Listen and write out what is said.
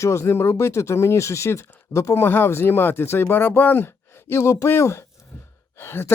Що з ним робити, то мені сусід допомагав знімати цей барабан і лупив.